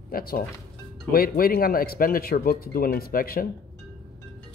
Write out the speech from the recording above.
That's all. Cool. Waiting on the expenditure book to do an inspection.